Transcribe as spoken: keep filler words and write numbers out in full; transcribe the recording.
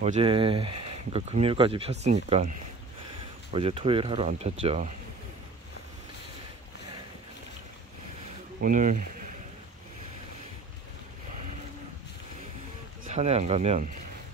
어제 그러니까 금요일까지 폈으니까 어제 토요일 하루 안 폈죠. 오늘 산에 안 가면.